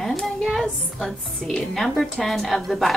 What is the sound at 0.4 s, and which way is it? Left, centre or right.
Music, centre.